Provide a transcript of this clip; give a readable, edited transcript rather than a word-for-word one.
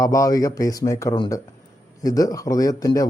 സ്വാഭാവിക പേസ് മേക്കറുണ്ട്. ഇത് ഹൃദയത്തിന്റെ.